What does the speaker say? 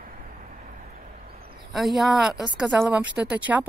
Я сказала вам, что это chapel.